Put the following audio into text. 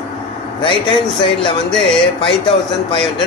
Right hand சைடில் வந்து 5500.